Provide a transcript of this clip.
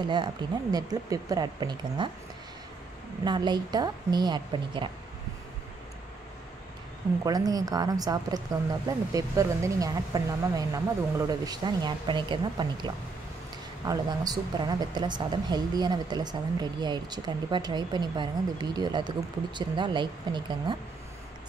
அப்படின்னா இந்த இடத்துல பெப்பர் ஆட் பண்ணிக்கோங்க. நான் லைட்டாக நெய் ஆட் பண்ணிக்கிறேன். உங்கள் குழந்தைங்க காரம் சாப்பிட்றதுக்கு தகுந்தாப்புல அந்த பெப்பர் வந்து நீங்கள் ஆட் பண்ணலாமா வேணாமா அது உங்களோட விஷ் தான். நீங்கள் ஆட் பண்ணிக்கிறதுனா பண்ணிக்கலாம். அவ்வளோதாங்க, சூப்பரான வெத்தலை சாதம், ஹெல்த்தியான வெத்தலை சாதம் ரெடி ஆகிடுச்சு. கண்டிப்பாக ட்ரை பண்ணி பாருங்கள். இந்த வீடியோ எல்லாத்துக்கும் பிடிச்சிருந்தா லைக் பண்ணிக்கோங்க.